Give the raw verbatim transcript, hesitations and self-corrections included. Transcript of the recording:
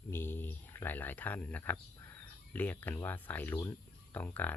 มีหลายๆท่านนะครับ เรียกกันว่าสายลุ้นต้องการ